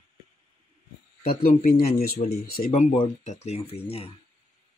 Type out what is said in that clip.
Tatlong pin yan usually. Sa ibang board, tatlo yung pin niya.